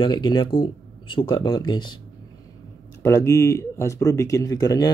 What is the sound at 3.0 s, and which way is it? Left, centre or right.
Speech, centre.